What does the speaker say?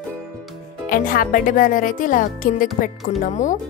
And happy birthday banner అయితే ఇలా కిందకి పెట్టుకున్నాము.